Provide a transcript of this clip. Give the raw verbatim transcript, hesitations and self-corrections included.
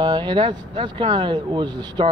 Uh, and that's that's kind of was the start.